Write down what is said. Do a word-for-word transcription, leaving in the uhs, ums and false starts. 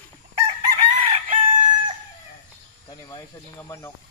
Kani maayo sad ni nga manok.